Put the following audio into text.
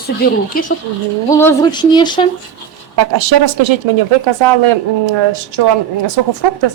Собі руки, щоб було зручніше. Так, а ще розкажіть мені, ви казали, що сухофрукти.